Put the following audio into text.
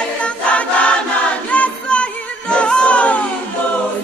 Hlanganani. Yesu.